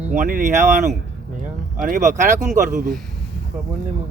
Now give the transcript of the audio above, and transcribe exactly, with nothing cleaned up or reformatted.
પોણી નહીં આવવાનું. અને એ બખાડા કોણ કરતું તું? ખબર નહીં.